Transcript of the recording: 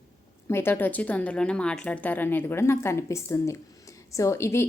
మీతోటి వచ్చి తొందరలోనే మాట్లాడతారు అనేది కూడా నాకు కనిపిస్తుంది. సో ఇది.